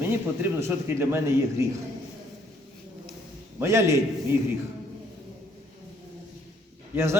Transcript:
Мені потрібно, що таке для мене є гріх. Моя лінь, мій гріх. Я знаю.